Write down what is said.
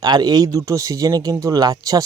আর এই দুটো সিজনে কিন্তু লাচ্ছা।